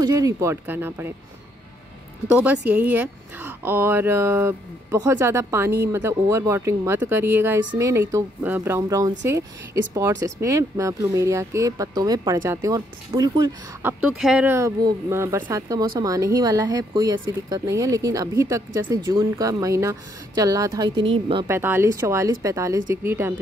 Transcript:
मुझे रिपोर्ट करना पड़े। तो बस यही है। और बहुत ज़्यादा पानी मतलब ओवर वाटरिंग मत करिएगा इसमें, नहीं तो ब्राउन ब्राउन से स्पॉट्स इसमें प्लूमेरिया के पत्तों में पड़ जाते हैं। और बिल्कुल अब तो खैर वो बरसात का मौसम आने ही वाला है, कोई ऐसी दिक्कत नहीं है, लेकिन अभी तक जैसे जून का महीना चल रहा था, इतनी 45 44 45 डिग्री